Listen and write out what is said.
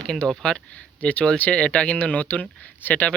কিন্তু অফার যে চলছে, এটা কিন্তু নতুন সেট।